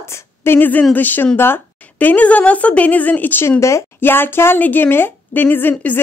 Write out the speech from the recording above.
Denizin dışında, deniz anası denizin içinde, yelkenli gemi denizin üzerinde.